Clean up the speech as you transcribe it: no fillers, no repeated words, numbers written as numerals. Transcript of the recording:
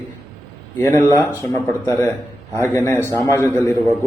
ಏನೆಲ್ಲ ಶ್ರಮ ಪಡ್ತಾರೆ, ಹಾಗೆಯೇ ಸಮಾಜದಲ್ಲಿರುವ.